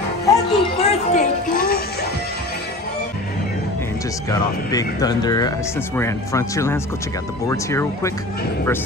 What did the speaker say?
Happy birthday, Pooh! And just got off Big Thunder. Since we're in Frontierland, let's go check out the boards here real quick. First